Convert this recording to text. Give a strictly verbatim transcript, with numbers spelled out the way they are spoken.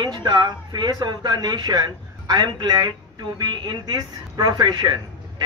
The face of the nation. I am glad to be in this profession.